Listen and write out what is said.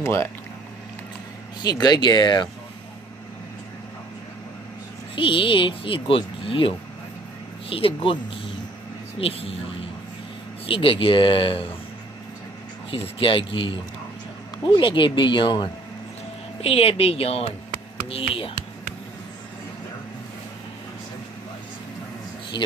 What? She good girl. She is. She a good girl. She's a good girl. Yes, she is. She a good girl. She's a scared girl. Ooh, look at that big yawn. Look at that big yawn. Yeah. She's a